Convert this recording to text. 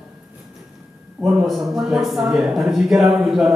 One more song to play One more song. Yeah, and if you get out, we'll do.